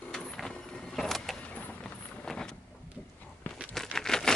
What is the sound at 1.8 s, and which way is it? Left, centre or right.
Vehicle, centre.